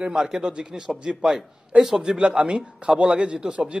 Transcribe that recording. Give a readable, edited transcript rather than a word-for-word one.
মাৰ্কেটত যিখিনি চব্জি পায়, এই চব্জিবিলাক আমি খাব লাগে, যিটো চব্জি।